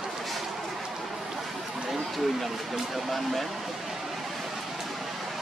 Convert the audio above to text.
ឯងជួយខ្ញុំខ្ញុំធ្វើបានមែន?